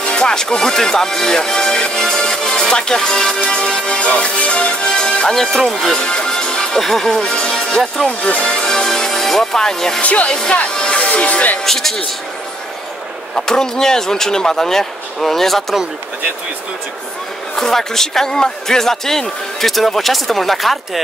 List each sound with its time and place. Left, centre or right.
0.1 s speech: centre
10.0 s speech: left
10.3 s speech: centre
10.7 s music: centre
11.6 s speech: centre
13.5 s speech: centre
17.6 s speech: centre